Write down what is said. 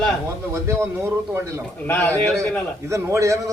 ಒಂದೇ ಒಂದ್ 100 ತಗೊಂಡಿಲ್ಲ ಅವ. ನಾ ಅದೇ ಹೇಳ್ತೀನಲ್ಲ. ಇದನ್ನ ನೋಡಿ ಏನಾದ್ರು.